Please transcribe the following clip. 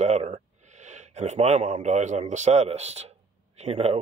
Sadder. And if my mom dies, I'm the saddest, you know?